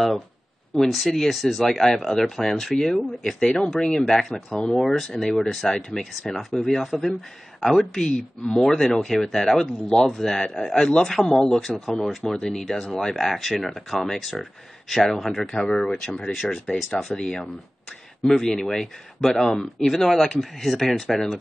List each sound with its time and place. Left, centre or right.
0.7 s speech: centre
4.9 s speech: centre
5.2 s speech: centre
10.7 s speech: left
11.0 s speech: centre
15.6 s speech: centre